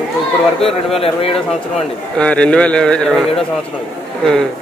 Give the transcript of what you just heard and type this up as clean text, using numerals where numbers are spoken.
ఇప్పటి వరకు 2027 సంవత్సరం అండి. 2027 సంవత్సరం.